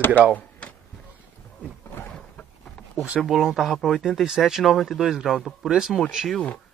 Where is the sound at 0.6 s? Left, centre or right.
Left.